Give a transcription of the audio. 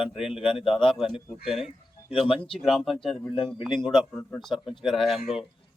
డ్రైన్లు కానీ దాదాపుగా అన్ని పూర్తయినాయి. ఇది మంచి గ్రామ పంచాయతీ బిల్డింగ్ కూడా అప్పుడున్నటువంటి సర్పంచ్ గారి హయాంలో.